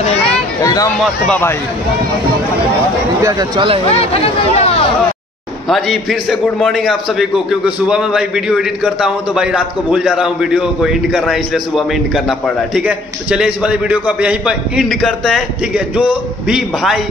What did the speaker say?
एकदम मस्त बा भाई। चल। हाँ जी, फिर से गुड मॉर्निंग आप सभी को, क्योंकि सुबह में भाई वीडियो एडिट करता हूँ तो भाई रात को भूल जा रहा हूँ वीडियो को एंड करना है, इसलिए सुबह में एंड करना पड़ रहा है, ठीक है। तो चलिए इस वाले वीडियो को आप यहीं पर एंड करते हैं, ठीक है। जो भी भाई।